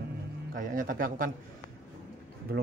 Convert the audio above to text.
Kayaknya, tapi aku kan belum.